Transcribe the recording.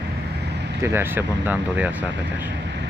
Dilerse bundan dolayı azap eder.